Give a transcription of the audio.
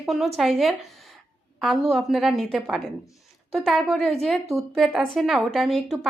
কোনো সাইজের আলু আপনারা নিতে পারেন। তো তারপরে ওই যে টুথপেস্ট আছে না, ওটা আমি একটু।